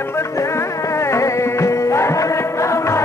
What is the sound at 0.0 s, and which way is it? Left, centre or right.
Music, left.